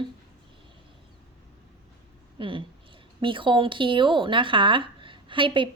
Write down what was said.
มีโครงคิ้วนะคะ ให้ไป